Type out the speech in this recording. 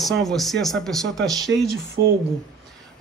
A você, essa pessoa está cheia de fogo.